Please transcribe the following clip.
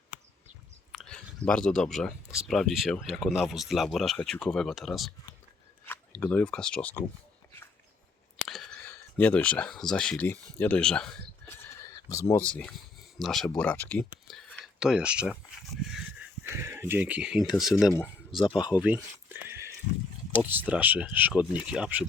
Bardzo dobrze sprawdzi się jako nawóz dla buraczka ćwikłowego teraz gnojówka z czosnku. Nie dość, że zasili, nie dość, że wzmocni nasze buraczki, to jeszcze dzięki intensywnemu zapachowi odstraszy szkodniki, a przy